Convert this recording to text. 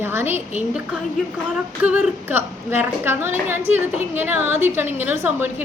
ഞാൻ എന്റെ കയ്യും കാലൊക്കെ വിറക്കാന്ന് പറഞ്ഞാൽ ഞാൻ ജീവിതത്തിൽ ഇങ്ങനെ ആദ്യമായിട്ടാണ് ഇങ്ങനെ ഒരു സംഭവം എനിക്ക്.